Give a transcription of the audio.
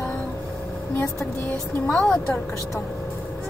Место, где я снимала только что.